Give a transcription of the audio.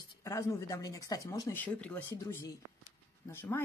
Разные уведомления. Кстати, можно еще и пригласить друзей. Нажимаем.